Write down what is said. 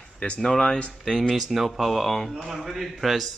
There's no lines, then it means no power on. Press.